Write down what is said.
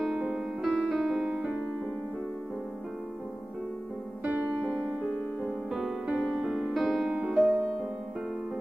(no speech)